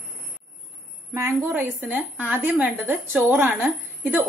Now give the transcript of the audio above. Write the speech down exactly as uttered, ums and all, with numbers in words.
Mango റൈസിന് ആദ്യം വേണ്ടത് ചോറാണ്. ഇത്.